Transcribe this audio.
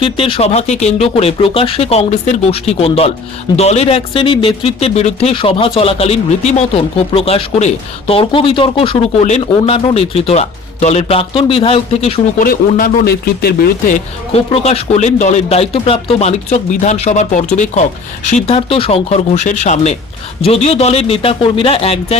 নেতৃত্বের সভাকে কেন্দ্র করে প্রকাশ্যে কংগ্রেসের গোষ্ঠী কোন্দল। দলের এক শ্রেণীর নেতৃত্বের বিরুদ্ধে সভা চলাকালীন রীতিমতন ক্ষোভ প্রকাশ করে তর্ক বিতর্ক শুরু করলেন অন্যান্য নেতৃত্বরা। দলের প্রাক্তন বিধায়ক থেকে শুরু করে অন্যান্য নেতৃত্বের বিরুদ্ধে ক্ষোভ প্রকাশ করলেন দলের দায়িত্বপ্রাপ্ত মানিকচক বিধানসভার পর্যবেক্ষক সিদ্ধার্থ শঙ্কর ঘোষের সামনে। যদিও দলের নেতাকর্মীরা এক জায়গায়।